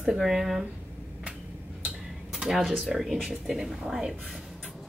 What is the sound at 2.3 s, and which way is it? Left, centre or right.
Speech, centre.